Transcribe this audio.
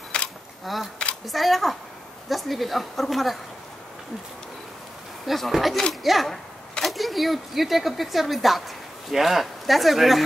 बिस्तारै राख। Just leave it. अर्कोमा राख। Yeah, I think you take a picture with that. Yeah. That's a